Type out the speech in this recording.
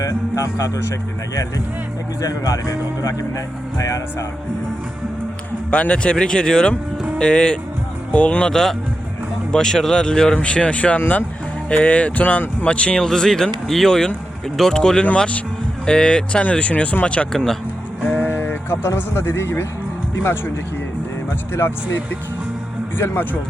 Tam kadro şeklinde geldik ve güzel bir galibiyet oldu. Rakibin de ayağına sağlık diliyorum. Ben de tebrik ediyorum. Oğluna da başarılar diliyorum şu andan. Tunan, maçın yıldızıydın. İyi oyun. 4 golün var. Sen ne düşünüyorsun maç hakkında? Kaptanımızın da dediği gibi bir maç önceki maçı telafisini ettik. Güzel maç oldu.